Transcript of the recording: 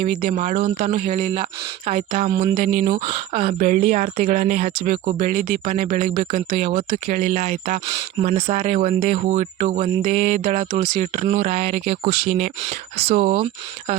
ನೈವೇದ್ಯ ಮಾಡು ಅಂತಲೂ ಹೇಳಿಲ್ಲ, ಆಯಿತಾ? ಮುಂದೆ ನೀನು ಬೆಳ್ಳಿ ಆರತಿಗಳನ್ನೇ ಹಚ್ಚಬೇಕು, ಬೆಳ್ಳಿ ದೀಪನೇ ಬೆಳಗಬೇಕಂತ ಯಾವತ್ತೂ ಕೇಳಿಲ್ಲ, ಆಯಿತಾ? ಮನಸಾರೆ ಒಂದೇ ಹೂ ಇಟ್ಟು ಒಂದೇ ದಳ ತುಳಸಿ ಇಟ್ರೂ ರಾಯರಿಗೆ ಖುಷಿನೇ. ಸೊ.